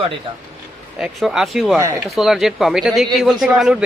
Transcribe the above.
Watt এটা। 180 watt. হ্যাঁ। এটা solar jet pump. এটা দিয়ে টিউবওয়েল থেকে পানি উঠবে?